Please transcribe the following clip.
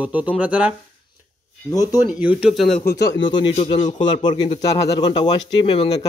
তো তোমরা যারা নতুন ইউটিউব চ্যানেল খুলছো, নতুন ইউটিউব চ্যানেল খোলার পর কিন্তু 4000 ঘন্টা ওয়াচ টাইম এবং